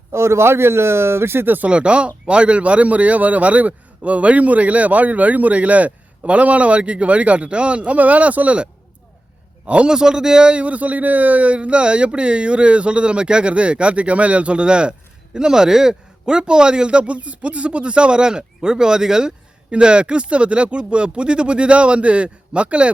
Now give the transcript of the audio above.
ஒரு வாழ்வியல் விஷயத்தை சொல்லட்டும், வாழ்வியல் வரைமுறையை வழிமுறைகளை, வாழ்வியல் வழிமுறைகளை வளமான வாழ்க்கைக்கு வழிகாட்டட்டும். நம்ம வேணாம் சொல்லலை. அவங்க சொல்கிறதையே இவர் சொல்லிக்கிட்டு இருந்தால் எப்படி இவர் சொல்கிறத நம்ம கேட்குறது? கார்த்திக் கமாலியேல் சொல்கிறத. இந்த மாதிரி குழப்பவாதிகள் தான் புதுசு புதுசு புதுசாக வராங்க. குழப்பவாதிகள் இந்த கிறிஸ்தவத்தில் புதிது புதிதாக வந்து மக்களை.